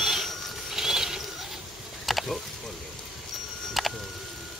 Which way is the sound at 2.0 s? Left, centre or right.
Centre.